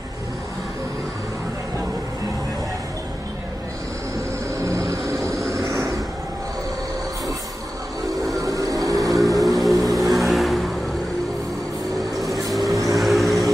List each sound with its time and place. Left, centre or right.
4.6 s vehicle: right
8.4 s vehicle: right
9.5 s music: right
10.1 s vehicle: centre
12.3 s vehicle: right
12.9 s vehicle: centre